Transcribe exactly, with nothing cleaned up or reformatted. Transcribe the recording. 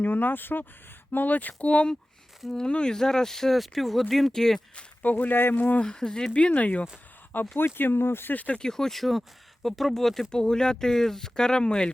Нашу молочком. Ну і зараз е, з півгодинки погуляємо з Рябіною, а потім все ж таки хочу попробувати погуляти з Карамель.